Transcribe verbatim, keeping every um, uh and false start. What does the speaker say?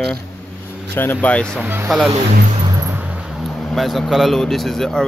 Trying to buy some callaloo. Buy some callaloo. This is the